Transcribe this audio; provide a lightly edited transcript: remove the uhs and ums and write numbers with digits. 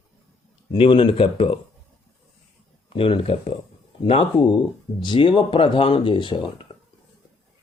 నీవు నన్ను కప్పావు, నీవు నన్ను కప్పావు, నాకు జీవ ప్రదానం చేసావు అంటాడు.